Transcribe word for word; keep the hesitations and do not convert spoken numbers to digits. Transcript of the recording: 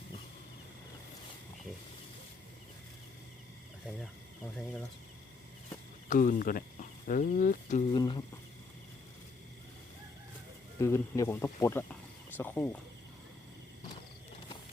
โอเค เอาใส่เนาะเอาใส่นี่กันเนาะ กลืนก่อนเนี่ยเออกลืนครับ กลืนเดี๋ยวผมต้องปลดละสักครู่